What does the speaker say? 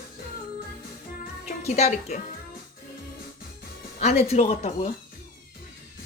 좀 기다릴게요. 안에 들어갔다고요?